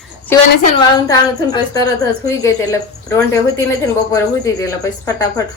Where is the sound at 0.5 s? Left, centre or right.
Left.